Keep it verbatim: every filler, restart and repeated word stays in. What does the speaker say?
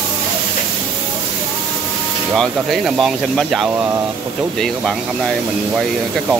Rồi, Cơ Khí Nam Bon xin mến chào cô chú chị các bạn. Hôm nay mình quay cái con.